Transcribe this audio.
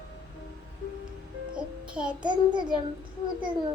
개든들은 푸른.